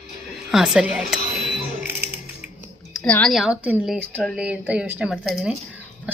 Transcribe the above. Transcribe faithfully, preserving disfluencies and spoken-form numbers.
ಹಾಂ, ಸರಿ, ಆಯಿತು. ನಾನು ಯಾವ್ದು ತಿನ್ನಲಿ ಇಷ್ಟರಲ್ಲಿ ಅಂತ ಯೋಚನೆ ಮಾಡ್ತಾಯಿದ್ದೀನಿ.